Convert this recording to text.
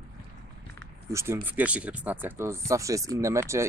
Już tym w pierwszych reprezentacjach. To zawsze jest inne mecze,